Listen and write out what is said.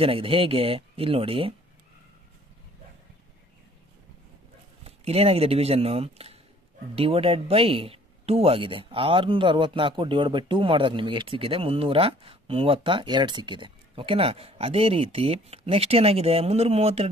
ಆಗಿದೆ. ಹೇಗೆ? ಇಲ್ಲಿ ನೋಡಿ, ಇಲ್ಲೇನಾಗಿದೆ, division divided by 2 ಆಗಿದೆ. 664 ಡಿವೈಡ್ ಬೈ 2 ಮಾಡಿದಾಗ ನಿಮಗೆ ಎಷ್ಟು ಸಿಕ್ಕಿದೆ? 332 ಸಿಕ್ಕಿದೆ. ಓಕೆನಾ? ಅದೇ ರೀತಿ ನೆಕ್ಸ್ಟ್ ಏನಾಗಿದೆ, 332.